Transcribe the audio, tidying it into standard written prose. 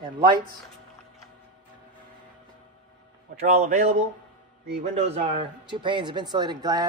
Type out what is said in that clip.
and lights, which are all available. The windows are two panes of insulated glass.